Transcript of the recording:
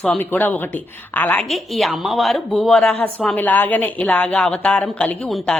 స్వామి కూడా ఒకటి. అలాగే ఈ అమ్మవారు భూవరాహ స్వామి లాగానే ఇలాగా అవతారం కలిగి ఉంటారు.